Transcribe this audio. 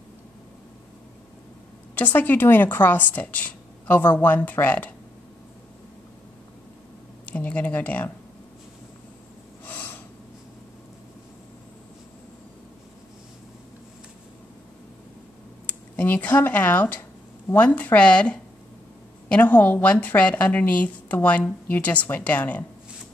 Just like you're doing a cross stitch over one thread. And you're going to go down. Then you come out one thread in a hole, one thread underneath the one you just went down in.